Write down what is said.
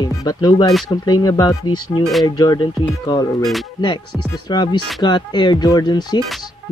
But nobody's complaining about this new Air Jordan 3 colorway. Next is the Travis Scott Air Jordan 6.